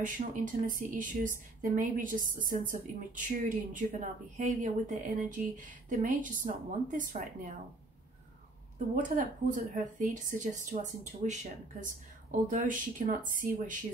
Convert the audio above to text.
Emotional intimacy issues. There may be just a sense of immaturity and juvenile behavior with their energy. They may just not want this right now. The water that pools at her feet suggests to us intuition, because although she cannot see where she